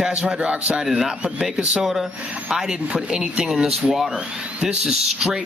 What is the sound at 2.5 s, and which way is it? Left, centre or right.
Speech, centre.